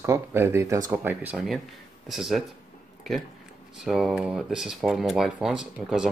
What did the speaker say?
The telescope eyepiece, I mean. This is it. Okay, so this is for mobile phones because